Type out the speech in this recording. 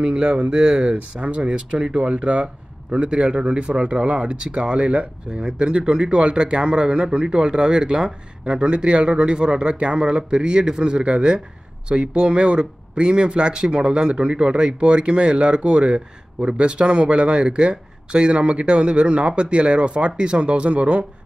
கேமிங்கில் வந்து Samsung S22 Ultra, 23 Ultra, 24 அல்ட்ராலாம் அடிச்சு காலையில். ஸோ எனக்கு தெரிஞ்சு 22 அல்ட்ரா கேமரா வேணும்னா 22 அல்ட்ராவே எடுக்கலாம். ஏன்னா 23 அல்ட்ரா, 24 அல்ட்ரா கேமராவில் பெரிய டிஃப்ரென்ஸ் இருக்காது. ஸோ இப்போவுமே ஒரு premium flagship model தான் இந்த 22 அல்ட்ரா. இப்போ வரைக்குமே எல்லாருக்கும் ஒரு பெஸ்ட்டான மொபைலாக தான் இருக்குது. ஸோ இது நம்மக்கிட்ட வந்து வெறும் 47,000 ரூபா, 47,000 வரும்.